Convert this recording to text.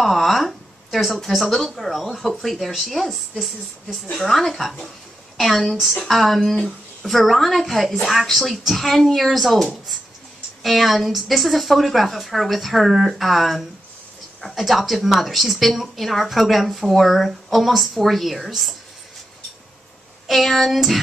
There's a little girl. Hopefully, there she is. This is Veronica. And Veronica is actually 10 years old. And this is a photograph of her with her adoptive mother. She's been in our program for almost 4 years. And